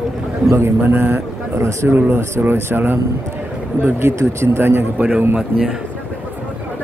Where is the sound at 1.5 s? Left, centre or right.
Right.